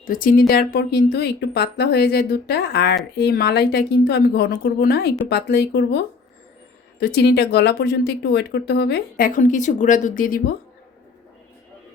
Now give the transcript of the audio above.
তো চিনি দেওয়ার পর কিন্তু একটু পাতলা হয়ে যায় দুধটা। আর এই মালাইটা কিন্তু আমি ঘন করব না, একটু পাতলাই করব। তো চিনিটা গলা পর্যন্ত একটু ওয়েট করতে হবে। এখন কিছু গুঁড়া দুধ দিয়ে দিব।